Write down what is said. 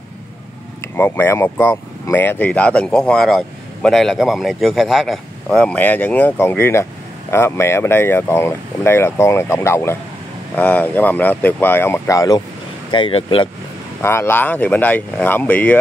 Một mẹ một con, mẹ thì đã từng có hoa rồi. Bên đây là cái mầm này chưa khai thác nè, mẹ vẫn còn riêng nè. Mẹ bên đây còn nè, bên đây là con là cộng đầu nè. Cái mầm nó tuyệt vời, ông mặt trời luôn, cây rực lực. Lá thì bên đây không bị.